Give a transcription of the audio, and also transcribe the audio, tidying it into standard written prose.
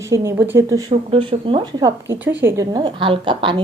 নিব, যেহেতু শুকনো শুকনো সব কিছু, সেই জন্য হালকা পানি।